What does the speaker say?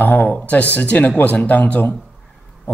然后在实践的过程当中，我